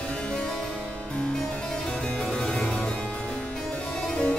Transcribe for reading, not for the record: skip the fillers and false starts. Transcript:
(no speech)